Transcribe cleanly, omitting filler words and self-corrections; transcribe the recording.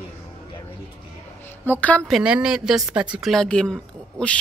No, we are ready to deliver. Mo camping ne this particular game.